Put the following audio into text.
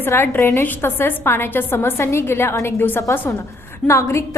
परिसरात ड्रेनेज तसेच पाण्याच्या समस्यांनी गेल्या अनेक दिवसापासून नागरिक.